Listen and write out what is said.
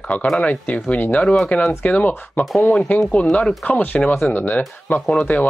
かからないっていう風になるわけなんですけども、今後に変更になるかもしれませんのでね、この点は。